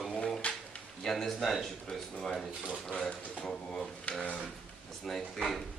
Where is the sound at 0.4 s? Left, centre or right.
Left.